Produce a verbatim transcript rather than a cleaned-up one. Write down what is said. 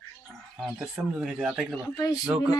हा तर समजून घ्यायचं. आता इकडे बघ. लोक. पैसे बी नाही.